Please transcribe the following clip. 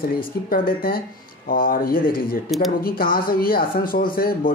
चलिए स्किप कर देते हैं। और ये देख लीजिए टिकट बुकिंग कहाँ से हुई है, आसनसोल से।